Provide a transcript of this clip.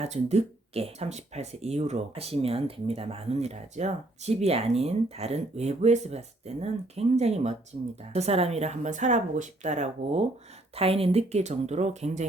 아주 늦게 38세 이후로 하시면 됩니다. 만혼이라죠. 집이 아닌 다른 외부에서 봤을 때는 굉장히 멋집니다. 저 사람이랑 한번 살아보고 싶다라고 타인이 느낄 정도로 굉장히